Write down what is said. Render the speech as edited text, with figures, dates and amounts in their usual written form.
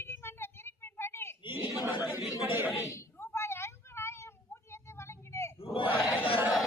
நீதிமன்ற தீர்ப்பின்படி ரூபாய் 50,000 ஊதியத்தை வழங்கிடு.